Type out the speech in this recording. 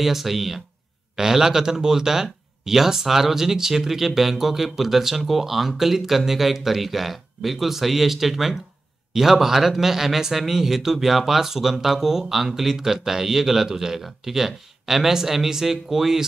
या सही है। पहला कथन बोलता है यह सार्वजनिक क्षेत्र के बैंकों के प्रदर्शन को आंकलित करने का एक तरीका है, बिल्कुल सही है स्टेटमेंट। यह भारत में एमएसएमई हेतु व्यापार सुगमता को आंकलित करता है, ये गलत हो जाएगा। ठीक है, एमएसएमई से कोई